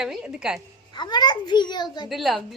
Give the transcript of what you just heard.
আমি এদিকে আয়। আবার ভিডিও দিলাম।